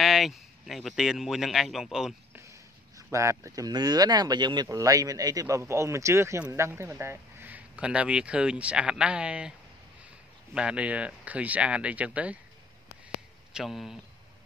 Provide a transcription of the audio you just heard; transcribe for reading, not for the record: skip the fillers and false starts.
ឯងនេះប្រទានមួយនឹងឯងបងប្អូនបាទជំនឿណាបើយើងមានបល័យមានអីទេបើបងប្អូនមិនជឿខ្ញុំមិនដឹងទេប៉ុន្តែគ្រាន់តែវាឃើញស្អាតដែរបាទវាឃើញស្អាតអីចឹងទៅចង់។